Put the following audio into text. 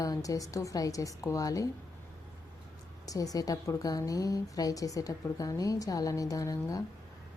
చేస్తూ ఫ్రై చేసుకోవాలి. చేసేటప్పుడు కానీ ఫ్రై చేసేటప్పుడు కానీ చాలా నిదానంగా.